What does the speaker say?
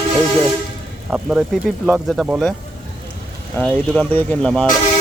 এই যে আপনার ওই পিপি প্লক যেটা বলে, এই দোকান থেকে কিনলাম। আর